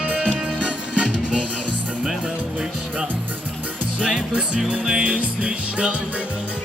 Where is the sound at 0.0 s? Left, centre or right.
Right.